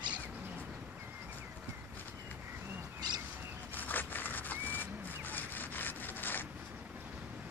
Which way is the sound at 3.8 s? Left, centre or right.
Left.